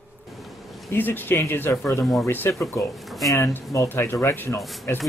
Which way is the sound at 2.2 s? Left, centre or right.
Left.